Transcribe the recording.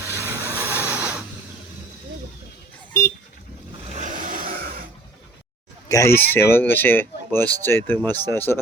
गाईस, हे बघा कसे बसच्या इथे मस्त असं.